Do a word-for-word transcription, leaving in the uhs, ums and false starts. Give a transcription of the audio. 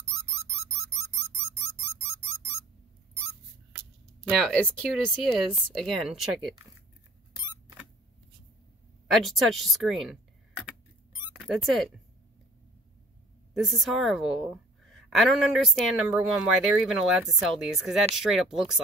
Now, as cute as he is, again, check it. I just touched the screen. That's it. This is horrible. I don't understand, number one, why they're even allowed to sell these, 'cause that straight up looks